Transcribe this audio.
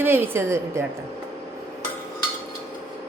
വേവിച്ചത് ഇടുക കേട്ടോ.